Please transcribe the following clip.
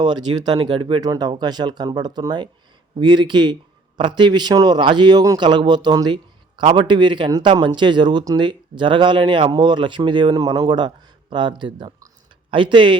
వారి జీవితాన్ని గడిపేటువంటి అవకాశాలు కనబడుతున్నాయి. వీరికి ప్రతి విషయంలో రాజయోగం కలగబోతోంది. కాబట్టి వీరికి అంతా మంచే జరుగుతుంది. జరగాలని అమ్మవారు లక్ష్మీదేవిని మనం కూడా ప్రార్థిద్దాం. అయితే.